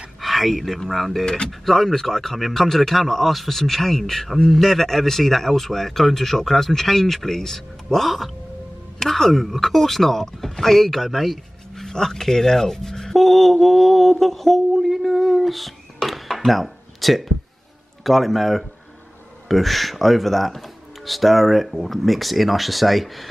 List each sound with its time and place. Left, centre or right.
0.2 s a sound: centre
0.7 s speech: centre
1.2 s a man's voice: centre
11.7 s speech: centre